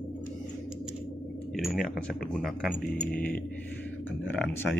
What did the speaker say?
Jadi ini akan saya pergunakan di kendaraan saya.